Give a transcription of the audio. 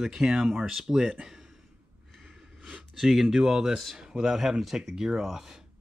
The cam are split, so you can do all this without having to take the gear off.